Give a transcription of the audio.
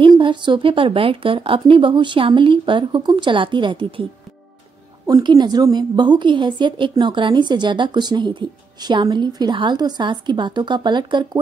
दिन भर सोफे पर बैठकर अपनी बहू श्यामली पर हुक्म चलाती रहती थी। उनकी नजरों में बहू की हैसियत एक नौकरानी से ज्यादा कुछ नहीं थी। श्यामली फिलहाल तो सास की बातों का पलट कर कोई